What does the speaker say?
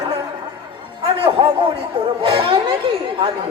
আমি হবরি তোর বর। তাই নাকি? আমি।